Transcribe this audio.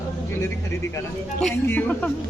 Jewellery खरेदी करा. Thank you.